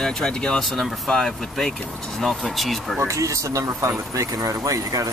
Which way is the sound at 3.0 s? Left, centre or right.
Right.